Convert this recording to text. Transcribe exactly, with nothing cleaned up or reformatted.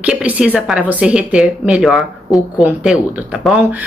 O que precisa para você reter melhor o conteúdo, tá bom?